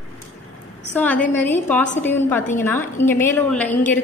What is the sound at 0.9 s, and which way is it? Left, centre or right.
A woman's voice, centre.